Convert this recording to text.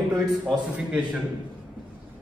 To its ossification.